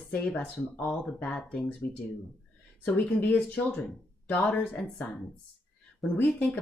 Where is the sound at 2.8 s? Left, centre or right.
Left.